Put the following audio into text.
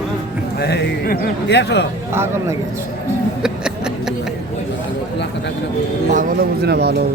পাগল নাকি? পাগলও বুঝি না, ভালো।